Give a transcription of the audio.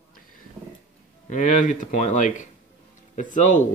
You guys get the point. Like, it's still